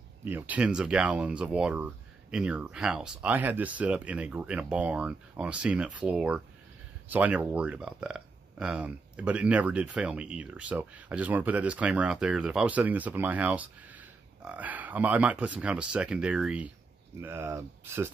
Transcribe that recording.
tens of gallons of water in your house. I had this set up in a barn on a cement floor, so I never worried about that. But it never did fail me either. So I just want to put that disclaimer out there that if I was setting this up in my house, I might put some kind of a secondary system.